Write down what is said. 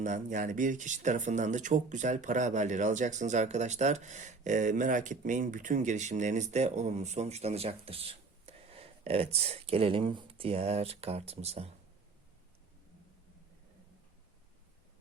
Yani bir kişi tarafından da çok güzel para haberleri alacaksınız arkadaşlar. Merak etmeyin, bütün girişimleriniz de olumlu sonuçlanacaktır. Evet, gelelim diğer kartımıza.